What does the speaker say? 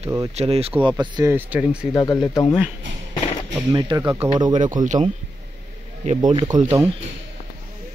तो चलो इसको वापस से स्टीयरिंग सीधा कर लेता हूँ मैं। अब मीटर का कवर वगैरह खोलता हूँ, ये बोल्ट खोलता हूँ।